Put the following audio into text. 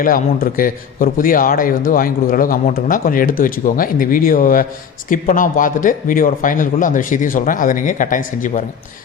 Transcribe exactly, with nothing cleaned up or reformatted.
Amount இருக்குது, ஒரு புதிய ஆடை வந்து வாங்கி கொடுக்குற அளவுக்கு அமௌண்ட் இருக்குன்னா கொஞ்சம் எடுத்து வச்சுக்கோங்க. இந்த வீடியோவை ஸ்கிப் பண்ணாமல் பார்த்துட்டு வீடியோவோட ஃபைனலுக்குள்ளே அந்த விஷயத்தையும் சொல்கிறேன், அதை நீங்கள் கட்டாயம் செஞ்சு பாருங்கள்.